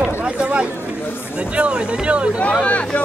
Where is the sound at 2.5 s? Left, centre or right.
Left.